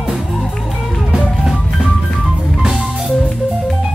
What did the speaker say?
(no speech)